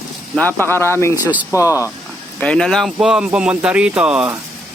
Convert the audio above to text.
Napakaraming sus po. Kayo na lang po ang pumunta rito.